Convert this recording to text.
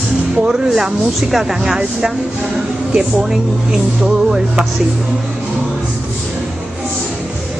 Por la música tan alta que ponen en todo el pasillo.